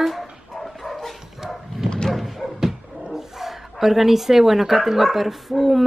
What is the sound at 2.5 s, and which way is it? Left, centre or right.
Speech, centre.